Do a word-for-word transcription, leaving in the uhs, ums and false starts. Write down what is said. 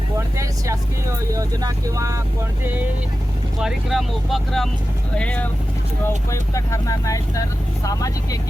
कोणत्याही शासकीय योजना किंवा कोणतेही परिक्रम, उपक्रम हे उपयुक्त ठरणार नाही, तर सामाजिक एकी.